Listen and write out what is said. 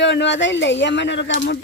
ஒன்று பார்த்தா இல்லை, ஏமன் இருக்கா முட்டை.